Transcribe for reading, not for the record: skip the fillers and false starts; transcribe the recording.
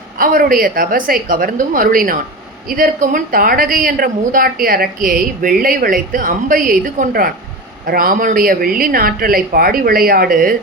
அவருடைய தபசை கவர்ந்தும் அருளினான். இதற்கு முன் தாடகை என்ற மூதாட்டி அரக்கியை வெள்ளை விளைத்து அம்பை எய்து கொன்றான். ராமனுடைய வெள்ளி நாற்றலை பாடி விளையாடு.